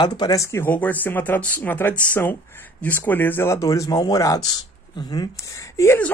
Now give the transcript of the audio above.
Parece que Hogwarts tem uma tradição de escolher zeladores mal-humorados. Uhum. E eles vão